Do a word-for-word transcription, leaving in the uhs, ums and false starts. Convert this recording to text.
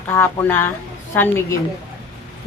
Kahapon na San Miguel.